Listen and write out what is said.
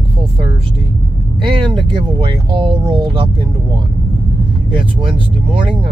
Thankful Thursday and a giveaway all rolled up into one. It's Wednesday morning.